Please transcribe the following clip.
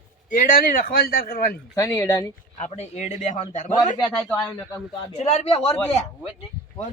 એડાની રખવાલી તાર કરવાની. શની એડાની? આપણે એડે બેહવાનું તાર. 100 રૂપિયા થાય તો આવ્યો, નકર હું તો આ બે. કેટલા રૂપિયા? 100 રૂપિયા. હોય જ નહીં.